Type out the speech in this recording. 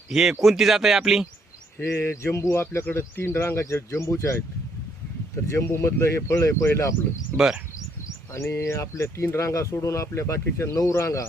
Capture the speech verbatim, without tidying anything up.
हे कोणती जात आहे आपली? हे जंबू आपल्याकडे तीन रांगाच्या जंबूच्या आहेत. तर जंबूमधलं हे फळ आहे पहिलं आपलं. बर. आणि आपल्या तीन रांगा सोडून आपल्या बाकीच्या नऊ रांगा.